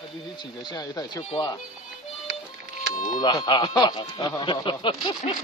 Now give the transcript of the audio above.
你去饲著啥？伊才会唱歌啊？有啦。